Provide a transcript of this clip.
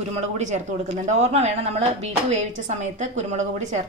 കുരുമുളക് പൊടി ചേർത്ത് കൊടുക്കുന്നുണ്ട്. ഓർമ്മ വേണം, നമ്മൾ ബീഫ് വേവിച്ച സമയത്ത് കുരുമുളക് പൊടി ചേർത്ത്.